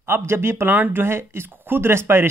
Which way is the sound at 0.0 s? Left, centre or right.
Right.